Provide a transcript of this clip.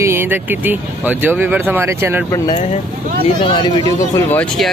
यहीं तक की थी। और जो व्यूअर्स हमारे चैनल पर नए हैं तो प्लीज़ हमारी वीडियो को फुल वॉच किया।